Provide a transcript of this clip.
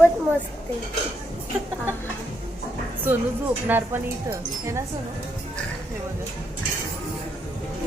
खूपच मस्त आहे. सोनू झोपणार पण इथं हे ना सोनू? हे बघा.